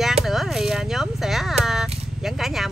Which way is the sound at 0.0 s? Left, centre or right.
Centre.